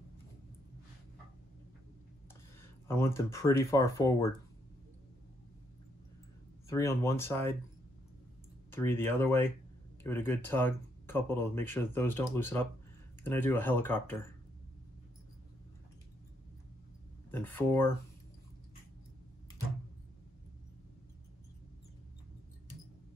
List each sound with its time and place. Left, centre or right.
2.9 s speech: centre
6.7 s speech: centre
8.7 s speech: centre
17.3 s speech: centre